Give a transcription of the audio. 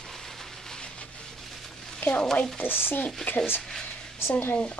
Gonna wipe the seat because sometimes